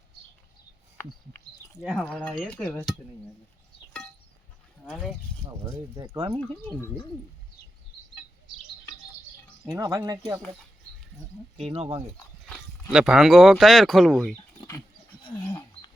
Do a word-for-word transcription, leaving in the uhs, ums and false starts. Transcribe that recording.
લ્યા વળા, એકેય વસ્તુ નહીં હાલે. હાલે વળી જાય. ટોમી છે ને ઈ છે. એનો ભાંગ નાખીએ આપણે કે એનો ભાંગે? એટલે ભાંગો હોક ટાયર ખોલવું હોય.